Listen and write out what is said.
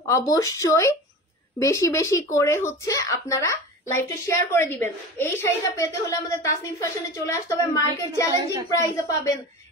অবশ্যই বেশি বেশি করে হচ্ছে আপনারা লাইভটা শেয়ার করে দিবেন। এই শাড়িটা পেতে হলে আমাদের তাসনিম ফ্যাশনে চলে আসতে হবে, মার্কেট চ্যালেঞ্জিং প্রাইসে পাবেন।